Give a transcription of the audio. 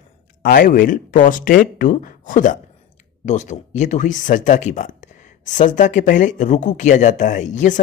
I will prostrate to Khuda. दोस्तों, ये तो हुई सजदा की बात। सजदा के पहले रुकू किया जाता है। ये सब।